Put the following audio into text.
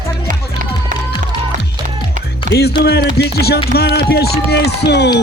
I z numerem 52 na pierwszym miejscu.